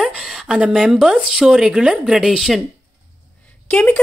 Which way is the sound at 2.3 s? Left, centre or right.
Centre.